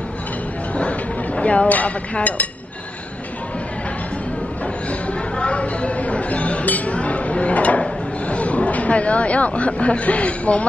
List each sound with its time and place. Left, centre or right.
0.7 s a sound: left
2.1 s speech: left
5.4 s clink: left
7.8 s speech: left